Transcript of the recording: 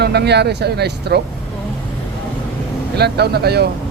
Anong nangyari sa'yo na stroke? Ilan taon na kayo?